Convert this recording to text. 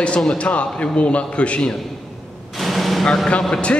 On the top, it will not push in. Our competition.